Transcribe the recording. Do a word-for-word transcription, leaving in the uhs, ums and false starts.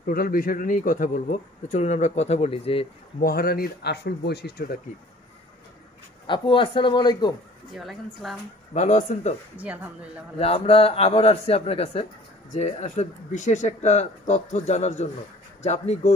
Total বিষয়টা নিয়েই কথা বলবো। তো চলুন আমরা কথা বলি যে মহারানীর আসল বৈশিষ্ট্যটা কি। আপু আসসালামু আলাইকুম। জি ওয়ালাইকুম সালাম। ভালো আছেন তো? জি আলহামদুলিল্লাহ ভালো। আমরা আবার আসছি আপনার কাছে যে আসলে বিশেষ একটা তথ্য জানার জন্য যে আপনি।